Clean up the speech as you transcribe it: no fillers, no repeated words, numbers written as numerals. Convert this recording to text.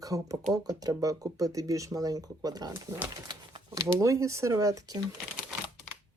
Упаковка, треба купити більш маленьку квадратну. Вологі серветки.